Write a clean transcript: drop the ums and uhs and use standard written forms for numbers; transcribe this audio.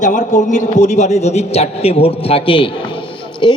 আমার কর্মীর পরিবারে যদি 4টে ভোট থাকে, এই।